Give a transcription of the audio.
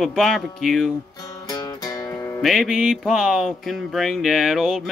A barbecue. Maybe Paul can bring that old